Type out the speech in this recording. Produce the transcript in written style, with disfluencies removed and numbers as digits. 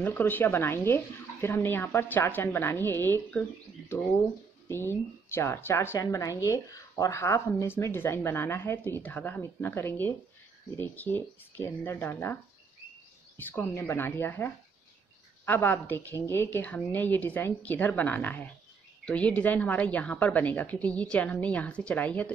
Single crochet बनाएंगे, फिर हमने यहाँ पर 4 चैन बनानी है, 1 2 3 4, 4 चैन बनाएंगे और हाफ हमने इसमें डिज़ाइन बनाना है। तो ये धागा हम इतना करेंगे, ये देखिए इसके अंदर डाला, इसको हमने बना लिया है। अब आप देखेंगे कि हमने ये डिज़ाइन किधर बनाना है। तो ये डिज़ाइन हमारा यहाँ पर बनेगा क्योंकि ये चैन हमने यहाँ से चलाई है। तो